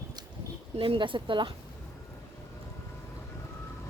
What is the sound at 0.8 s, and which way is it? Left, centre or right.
Speech, right.